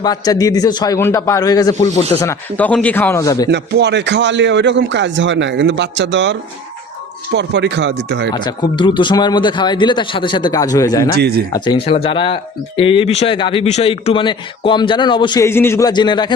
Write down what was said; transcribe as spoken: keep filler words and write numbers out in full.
বাচ্চা দিয়ে দিছে, ছয় ঘন্টা পার হয়ে গেছে, ফুল পড়তেছে না, তখন কি খাওয়ানো যাবে? না, পরে খাওয়ালে ওইরকম কাজ হয় না, কিন্তু বাচ্চা দেওয়ার পরপরই খাওয়া দিতে হয় এটা। আচ্ছা, খুব দ্রুত সময়ের মধ্যে খাওয়াই দিলে তার সাথে সাথে কাজ হয়ে যায় না? জি, জি। আচ্ছা, ইনশাল্লাহ যারা এই এই বিষয়ে গাভী বিষয়ে একটু মানে কম জানেন, অবশ্যই এই জিনিসগুলো জেনে রাখেন।